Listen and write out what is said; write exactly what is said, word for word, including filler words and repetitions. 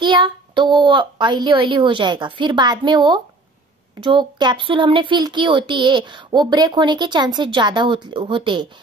किया तो वो ऑयली ऑयली हो जाएगा, फिर बाद में वो जो कैप्सूल हमने फिल की होती है वो ब्रेक होने के चांसेस ज़्यादा होते हैं।